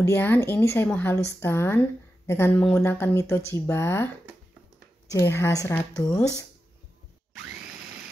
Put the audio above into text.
Kemudian ini saya mau haluskan dengan menggunakan Mitochiba CH100.